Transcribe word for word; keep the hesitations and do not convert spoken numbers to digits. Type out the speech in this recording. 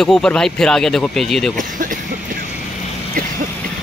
देखो ऊपर भाई फिर आ गया, देखो पेज, ये देखो।